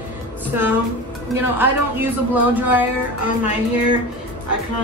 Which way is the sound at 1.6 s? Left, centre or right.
Centre.